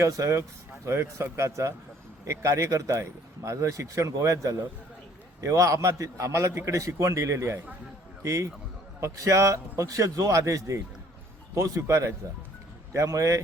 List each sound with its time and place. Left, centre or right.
0.0 s a man's voice: right
0.9 s a man's voice: right